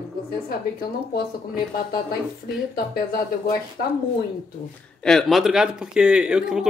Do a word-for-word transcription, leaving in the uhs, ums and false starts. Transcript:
Você sabe que eu não posso comer batata frita, apesar de eu gostar muito. É, madrugada porque eu que vou